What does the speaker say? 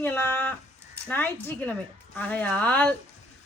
ஞாயிற்றுக்கிழமை ஆகையால்.